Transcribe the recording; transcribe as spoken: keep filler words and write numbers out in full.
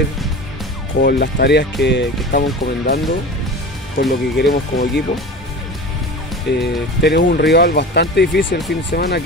Con las tareas que, que estamos encomendando, con lo que queremos como equipo. Eh, tenemos un rival bastante difícil el fin de semana.